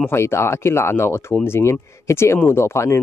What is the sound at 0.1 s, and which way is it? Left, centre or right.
Speech, left.